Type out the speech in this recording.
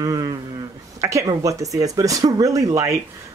I can't remember what this is, but it's really light.